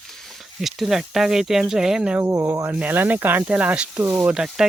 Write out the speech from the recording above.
ಎಷ್ಟು ದಟ್ಟಾಗೈತೆ ಅಂದರೆ ನಾವು ನೆಲನೇ ಕಾಣ್ತಾಯಿಲ್ಲ, ಅಷ್ಟು ದಟ್ಟ.